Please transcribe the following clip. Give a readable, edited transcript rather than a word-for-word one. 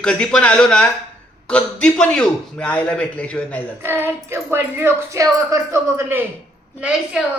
कधी पण आलो ना, कधी पण येऊ, मी आईला भेटल्याशिवाय नाही जात. काय ते लोक सेवा करतो बघ, लय लय सेवा.